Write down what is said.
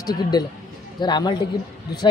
Ticket दिलं. जर आम्हाला तिकीट दुसरा.